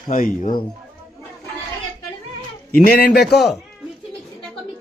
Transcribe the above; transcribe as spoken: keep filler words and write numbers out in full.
ಅಯ್ಯೋ, ಇನ್ನೇನೇನ್ ಬೇಕು?